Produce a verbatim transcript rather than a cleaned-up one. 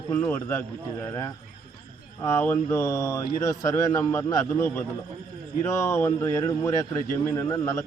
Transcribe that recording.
Full ಹೊಡೆದಾಕ್ಬಿಟ್ಟಿದ್ದಾರೆ. ಆ ಒಂದು ಇರೋ ಸರ್ವೆ ನಂಬರ್ನ ಅದಲು ಬದಲು ಇರೋ ಒಂದು ಎರಡು ಮೂರು ಎಕರೆ ಜಮೀನನ್ನು ನಾಲ್ಕು.